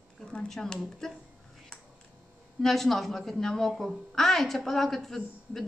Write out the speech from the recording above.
Kaip man čia nulupti? Nežinau, žinokit, nemoku. Ai, čia palaukit.